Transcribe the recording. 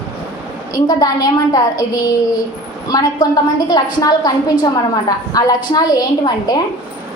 ఇంకా దాన్ని ఏమంటారు, ఇది మనకు కొంతమందికి లక్షణాలు కనిపించమన్నమాట. ఆ లక్షణాలు ఏంటివంటే,